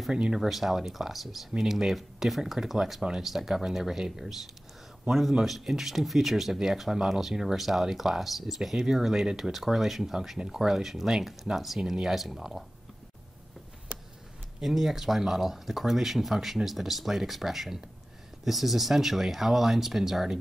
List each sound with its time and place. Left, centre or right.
0.1 s speech: centre
0.4 s speech: centre
5.4 s speech: centre
14.6 s speech: centre